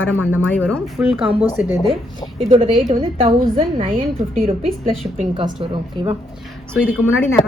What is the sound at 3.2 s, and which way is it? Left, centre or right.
A woman's voice, right.